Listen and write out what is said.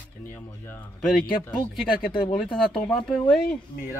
Teníamos ya. Pero ¿y qué puchicas que te volviste a tomar, pe, güey? Mira.